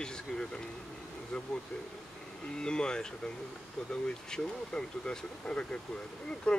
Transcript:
Вже там заботи немає, що там подавити пчелу, там туди-сюди, ну таке кое. Ну, кроме.